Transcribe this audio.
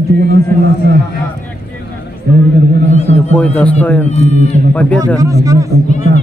Любой достоин победы.